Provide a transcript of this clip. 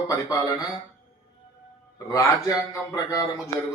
పరిపాలన రాజ్యాంగం ప్రకారము.